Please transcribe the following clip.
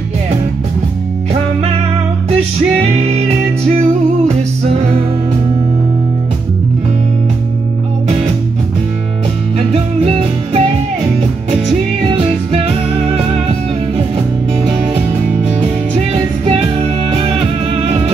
Yeah. Come out the shade into the sun. Oh, and don't look back until it's done. Till it's done.